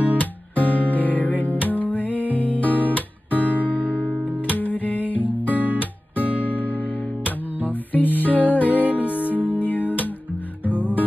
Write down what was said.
There ain't no way. And today I'm officially missing you.